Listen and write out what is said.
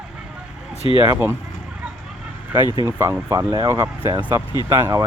เชียร์ครับผม ใกล้จะถึงฝั่งฝันแล้วครับ แสน sub ที่ตั้งเอาไว้